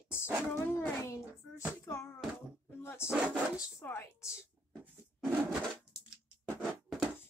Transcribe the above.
It's Roman Reigns versus Cesaro, and let's start this fight.